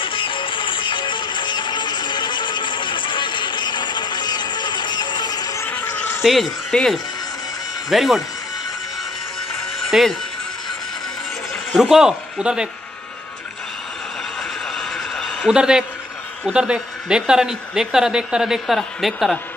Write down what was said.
तेज तेज, very good, तेज। रुको, उधर देख, उधर देख, उधर देख, देखता रहा, नहीं देखता रहा, देखता रहा, देखता रहा, देखता रहा।